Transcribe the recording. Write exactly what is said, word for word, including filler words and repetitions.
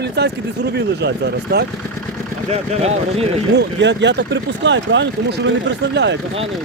Поліцейські десь в рові лежать зараз, так? А де, де ви бачите? Ну, я, я так припускаю, правильно, тому що ви не представляєте.